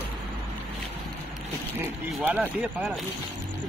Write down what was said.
Igual así, apaga la luz.